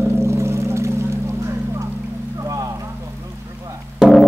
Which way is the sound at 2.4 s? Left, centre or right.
Right.